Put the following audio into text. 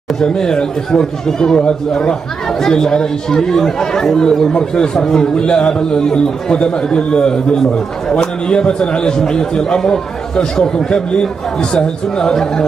جميع الاخوان كيشكروا هذا الرحب ديال العرائشيين والمركز واللاعب القدماء ديال المغرب. وأنا نيابة على جمعيتي الأمر كنشكركم كاملين اللي سهلتوا لنا هذه الأمور.